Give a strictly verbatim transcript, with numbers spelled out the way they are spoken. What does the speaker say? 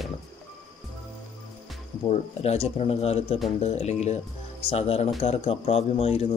അപ്പോൾ രാജഭരണകാലത്ത് പണ്ട് അല്ലെങ്കിൽ സാധാരണക്കാർക്ക് അപ്രാപ്യമായിരുന്ന.